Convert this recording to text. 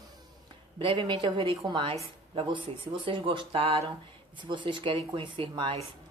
Brevemente eu verei com mais para vocês. Se vocês gostaram, se vocês querem conhecer mais.